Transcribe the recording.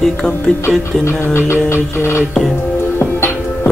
Competitive, yeah.